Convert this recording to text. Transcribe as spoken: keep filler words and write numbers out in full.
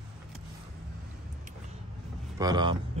But, um, you